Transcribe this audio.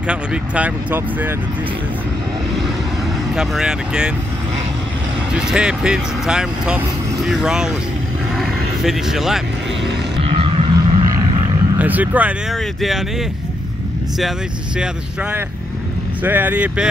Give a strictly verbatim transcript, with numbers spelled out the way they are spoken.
A couple of big tabletops there in the distance. Come around again. Just hairpins and tabletops, a few rollers. Finish your lap. It's a great area down here, southeast of South Australia. So out here,